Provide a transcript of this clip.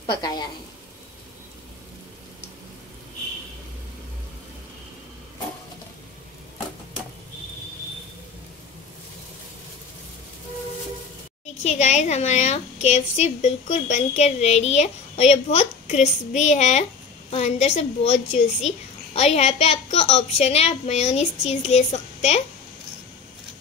पकाया है। देखिए गाइस, हमारा KFC बिल्कुल बनकर रेडी है और ये बहुत क्रिस्पी है और अंदर से बहुत जूसी। और यहाँ पे आपका ऑप्शन है, आप मेयोनीज चीज़ ले सकते हैं।